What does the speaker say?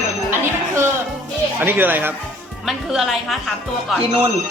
อันนี้มันคือ อันนี้คืออะไรครับ มันคืออะไรคะ ถามตัวก่อน ที่นู่น.